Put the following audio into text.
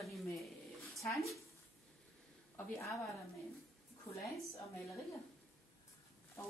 Vi med tegning, og vi arbejder med collage og malerier. Og